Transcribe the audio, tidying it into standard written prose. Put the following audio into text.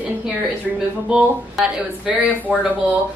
In here is removable. It was very affordable.